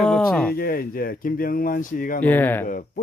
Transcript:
법칙에 이제 김병만 씨가 예. 놓은 그.